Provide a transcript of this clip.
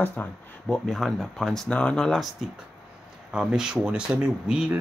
Understand? But mi underpants nah no elastic. And mi show unu seh mi wheel.